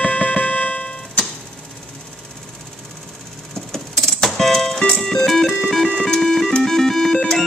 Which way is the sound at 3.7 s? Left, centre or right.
Centre.